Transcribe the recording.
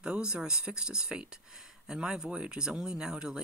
Those are as fixed as fate, and my voyage is only now delayed.